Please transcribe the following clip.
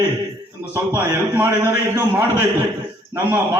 ಒಂದು ಸ್ವಲ್ಪ ಹೆಲ್ಪ್ ಮಾಡಿದರೆ ಇನ್ನೂ ಮಾಡಬೇಕು. ನಮ್ಮ.